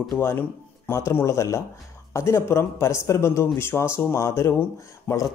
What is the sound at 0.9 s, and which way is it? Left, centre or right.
Speech, left.